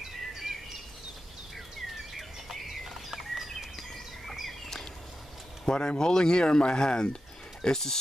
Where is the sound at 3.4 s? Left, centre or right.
Centre.